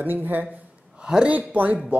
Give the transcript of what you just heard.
है, हर एक पॉइंट।